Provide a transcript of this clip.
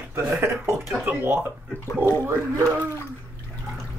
The hell? Look at the water. Oh my god.